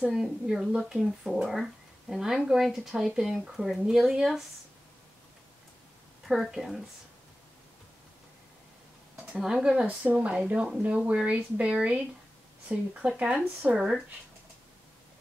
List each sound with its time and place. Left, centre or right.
0.0 s speech: centre
6.2 s speech: centre
9.1 s speech: centre